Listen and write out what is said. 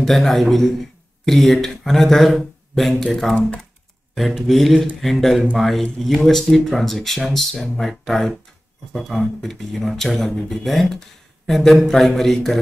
Then I will create another bank account that will handle my USD transactions, and my type of account will be, journal will be bank, and then primary